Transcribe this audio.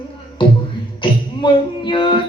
มึงยืน